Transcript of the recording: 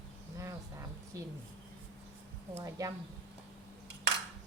นาวสามชิ้น เพราะว่ายำ